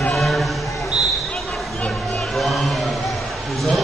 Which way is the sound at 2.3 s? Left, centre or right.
Centre.